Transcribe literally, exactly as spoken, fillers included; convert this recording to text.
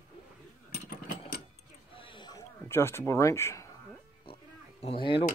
Adjustable wrench on the handle.